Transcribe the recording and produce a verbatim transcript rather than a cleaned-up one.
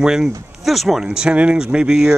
Win this one in ten innings, maybe. Uh,